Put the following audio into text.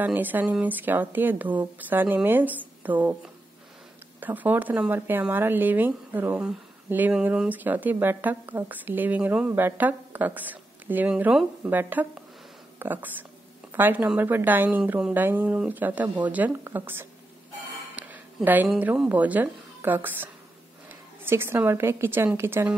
Sunny. Sunny means क्या होती है? धूप। सनी मीन्स धूप। फोर्थ नंबर पे हमारा living room. Living room क्या होती है? बैठक कक्ष। लिविंग रूम बैठक कक्ष। लिविंग रूम बैठक कक्ष। 5 नंबर पे dining room. Dining room क्या होता है? भोजन कक्ष। डाइनिंग रूम भोजन कक्ष। 6 नंबर पे किचन। किचन।